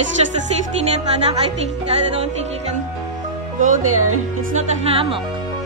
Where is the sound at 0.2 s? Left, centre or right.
Right.